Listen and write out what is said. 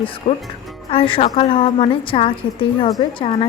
Biscuit. আর সকাল হওয়া মানে চা খেতেই হবে, চা না।